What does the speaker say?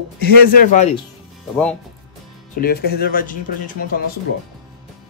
Reservar isso, tá bom? Isso ali vai ficar reservadinho pra gente montar o nosso bloco.